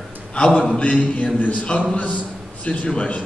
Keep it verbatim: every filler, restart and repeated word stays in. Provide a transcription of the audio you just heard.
I wouldn't be in this hopeless situation.